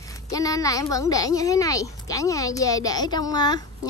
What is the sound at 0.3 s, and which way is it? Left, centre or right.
A woman's voice, centre.